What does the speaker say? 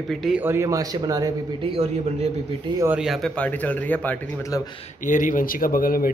PPT और ये master बना रहे हैं पीपीटी और ये बन रही है पीपीटी और यहाँ पे पार्टी चल रही है। पार्टी नहीं मतलब ये रही वंशिका बगल में बैठी।